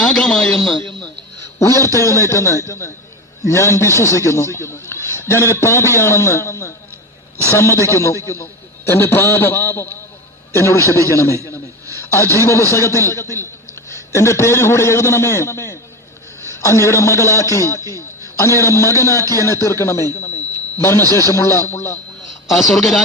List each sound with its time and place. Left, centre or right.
0.0 s a man's voice: centre
1.5 s a man's voice: left
8.9 s a man's voice: left
22.4 s a man's voice: centre